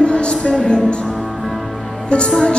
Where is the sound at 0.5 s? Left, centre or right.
Left.